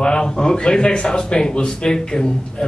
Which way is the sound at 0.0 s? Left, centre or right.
Centre.